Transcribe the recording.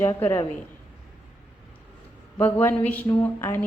करावी. भगवान विष्णू आणि.